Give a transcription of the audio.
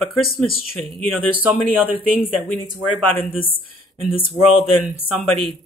a Christmas tree. You know, there's so many other things that we need to worry about in this world than somebody